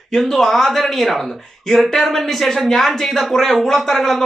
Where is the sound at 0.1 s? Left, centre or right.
Centre.